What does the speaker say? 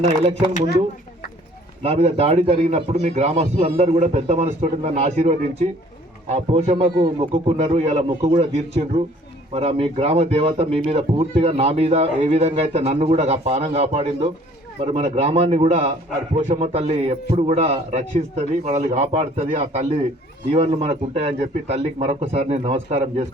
Election ముందు నా మీద దాడి జరిగినప్పుడు మీ గ్రామస్తులందరూ కూడా పెద్ద మనసుతోటి నన్ను ఆశీర్వదించి ఆ పోషమ్మకు మొక్కుకున్నారు. ఇలా మొక్కు కూడా తీర్చిండ్రు. మరి మీ గ్రామ దేవత మీ మీద పూర్తిగా నా మీద ఏ విధంగా అయితే నన్ను కూడా ఆ పానం కాపాడిందో మరి మన గ్రామాన్ని కూడా మరి పోషమ్మ తల్లి ఎప్పుడు కూడా రక్షిస్తుంది, మనల్ని కాపాడుతుంది. ఆ తల్లి దీవెనలు మనకు ఉంటాయని చెప్పి తల్లికి మరొకసారి నేను నమస్కారం చేసుకుంటున్నాను.